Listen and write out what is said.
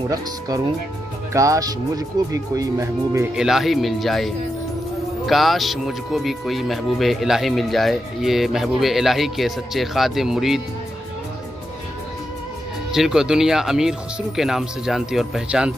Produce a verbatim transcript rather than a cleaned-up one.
रक्स करूं, काश मुझको भी कोई महबूब इलाही मिल जाए, काश मुझको भी कोई महबूब इलाही मिल जाए। ये महबूब इलाही के सच्चे खादिम मुरीद, जिनको दुनिया अमीर खुसरू के नाम से जानती और पहचानती।